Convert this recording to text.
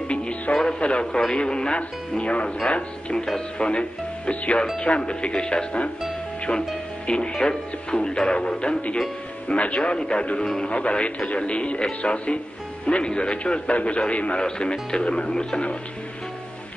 به ایثار و فداکاری اون نسل نیاز هست که متاسفانه بسیار کم به فکرش هستن، چون این حس پول در آوردن دیگه مجالی در درون اون‌ها برای تجلی هیچ احساسی نمی‌گذاره جز برگزاری مراسم طبق معمول سنوات.